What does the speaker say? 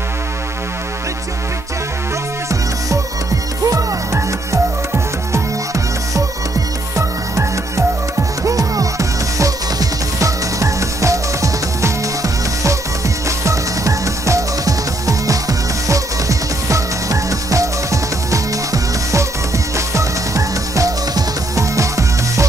The Jumping Jack Frost Machine. Come on. Come on.